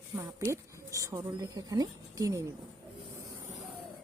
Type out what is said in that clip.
মাপের সরল রেখা এখানে টেনে নেব।